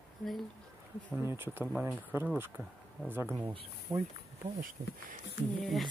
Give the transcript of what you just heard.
У нее что-то маленькое крылышко загнулось. Ой, упала что ли? Нет.